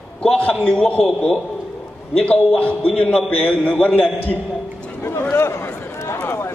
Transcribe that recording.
Koo xam ni waxoo ko, ñi ko wax bu ñu noppee war ngaa tiit.